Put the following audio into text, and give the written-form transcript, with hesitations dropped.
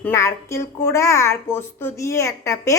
নারকেল কোড়া আর পোস্ত দিয়ে একটা পেস্ট।